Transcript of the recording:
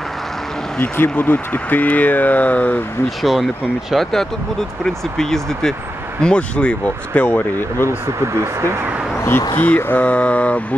Які будуть іти, нічого не помічати, а тут будуть, в принципі, їздити, можливо, в теорії, велосипедисти, які